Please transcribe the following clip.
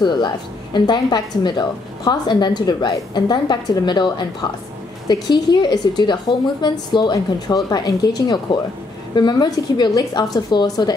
To the left, and then back to middle, pause and then to the right, and then back to the middle and pause. The key here is to do the whole movement slow and controlled by engaging your core. Remember to keep your legs off the floor so that